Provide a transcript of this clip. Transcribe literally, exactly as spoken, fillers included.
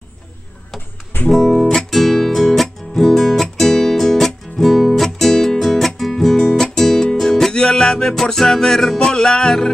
Envidio al ave por saber volar.